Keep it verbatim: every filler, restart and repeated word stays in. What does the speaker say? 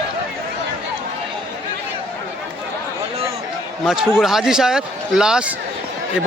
মাছপুকুর হাজি সাহেব লাস্ট।